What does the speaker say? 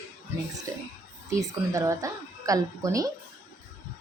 Next తీసుకున్న తర్వాత కలుపుకొని.